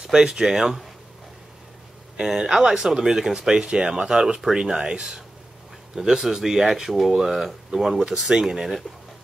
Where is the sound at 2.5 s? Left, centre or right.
Centre.